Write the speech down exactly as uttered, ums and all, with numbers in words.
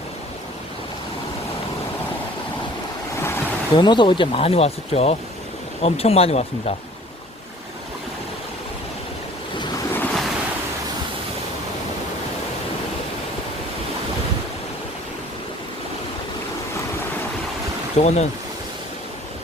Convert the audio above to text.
연어도 어제 많이 왔었죠. 엄청 많이 왔습니다. 저거는.